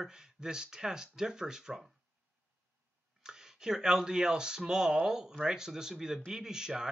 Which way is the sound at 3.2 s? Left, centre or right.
Centre.